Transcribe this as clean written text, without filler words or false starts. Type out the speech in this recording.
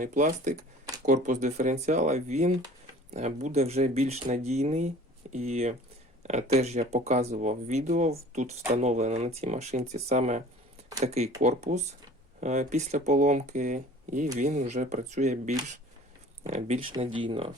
Пластик, корпус диференціала, він буде вже більш надійний. І теж я показував відео, тут встановлено на цій машинці саме такий корпус після поломки, і він вже працює більш надійно.